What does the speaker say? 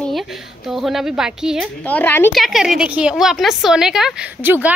नहीं है, तो होना भी बाकी है। तो और रानी क्या कर रही है देखिए, वो अपना सोने का जुगाड़।